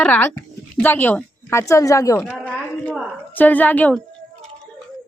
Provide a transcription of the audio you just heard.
राग जा घेऊन. हा चल जा घेऊन, चल जा घेऊन.